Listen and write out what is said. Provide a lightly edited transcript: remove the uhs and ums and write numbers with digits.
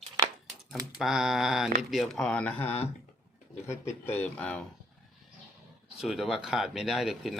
น้ำปลานิดเดียวพอนะฮะ เดี๋ยวค่อยไปเติมเอา สูตรว่าขาดไม่ได้เลยคือ